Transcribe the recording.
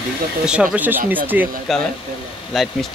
তো সর্বশেষ মিষ্টি কালার, লাইট মিষ্টি।